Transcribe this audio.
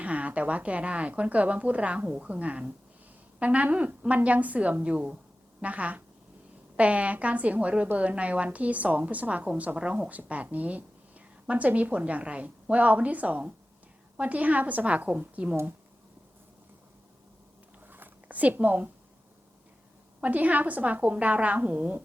หาแต่ว่าแก้ได้ คนเกิดวันพุธราหูคืองาน ดังนั้นมันยังเสื่อมอยู่นะคะ แต่การเสี่ยงหวยรวยเบอร์ในวันที่ 2 พฤษภาคม 2568 นี้ มันจะมีผลอย่างไร หวยออกวันที่ 2 วันที่ 5 พฤษภาคมกี่โมง 10 โมง วันที่ 5 พฤษภาคมดาวราหู